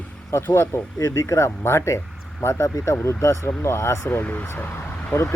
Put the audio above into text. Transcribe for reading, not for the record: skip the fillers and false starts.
અથવા તો એ દીકરા માટે માતા પિતા વૃદ્ધાશ્રમનો આશરો લે છે. પરંતુ